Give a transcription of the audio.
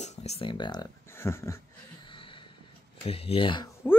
Nice thing about it. Yeah.